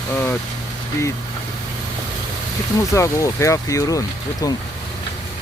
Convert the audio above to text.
이 피트무스하고 배합 비율은 보통